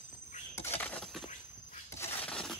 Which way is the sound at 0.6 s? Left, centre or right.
Centre.